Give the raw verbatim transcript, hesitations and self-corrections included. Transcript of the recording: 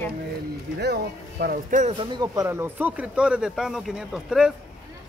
Con el video para ustedes, amigos, para los suscriptores de Tano quinientos tres.